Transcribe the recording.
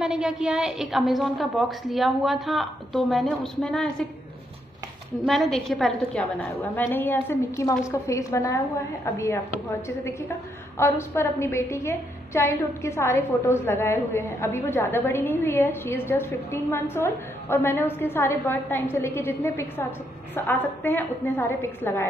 मैंने क्या किया है, एक अमेज़ॉन का बॉक्स लिया हुआ था, तो मैंने उसमें ना ऐसे, मैंने देखिए पहले तो क्या बनाया हुआ है, मैंने ये ऐसे मिक्की माउस का फेस बनाया हुआ है। अब ये आपको बहुत अच्छे से दिखेगा, और उस पर अपनी बेटी के चाइल्डहुड के सारे फ़ोटोज़ लगाए हुए हैं। अभी वो ज़्यादा बड़ी नहीं हुई है, she is just 15 months old, और मैंने उसके सारे बर्थ टाइम से लेके जितने पिक्स आ सकते हैं उतने सारे पिक्स लगाए।